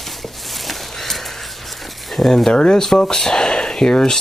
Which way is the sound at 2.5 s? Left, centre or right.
Centre.